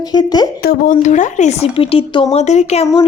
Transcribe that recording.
খেতে। তো বন্ধুরা, রেসিপিটি তোমাদের কেমন